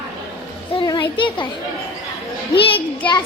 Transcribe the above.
तुला माहिती आहे काय, ही एक जास्त.